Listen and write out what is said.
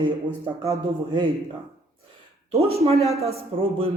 Ось така довгенька. Тож, малята, спробуємо.